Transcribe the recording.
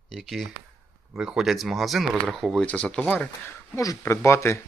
Які виходять з магазину, розраховуються за товари, можуть придбати.